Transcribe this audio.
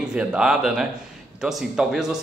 vedada, né? Então assim, talvez você